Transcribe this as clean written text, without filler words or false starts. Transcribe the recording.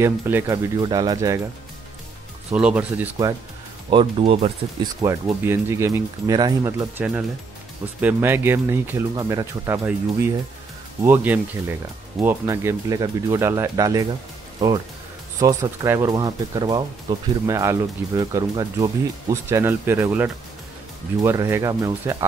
Game play का video डाला जाएगा, solo versus squad और Duo versus squad. वो BNG gaming मेरा ही मतलब चैनल है, उस पर मैं गेम नहीं खेलूंगा, मेरा छोटा भाई यूवी है वो गेम खेलेगा, वो अपना गेम प्ले का वीडियो डालेगा। और 100 सब्सक्राइबर वहाँ पे करवाओ तो फिर मैं आलोक गिव अवे करूँगा। जो भी उस चैनल पे रेगुलर व्यूअर रहेगा मैं उसे।